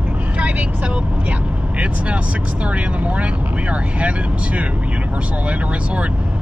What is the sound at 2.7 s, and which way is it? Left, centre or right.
Speech, right.